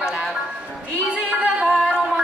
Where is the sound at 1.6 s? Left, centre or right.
Centre.